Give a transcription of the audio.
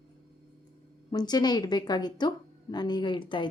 ಮುಂಚೆನೇ ಇಡಬೇಕಾಗಿತ್ತು, ನಾನೀಗ ಇಡ್ತಾಯಿದ್ದೀನಿ.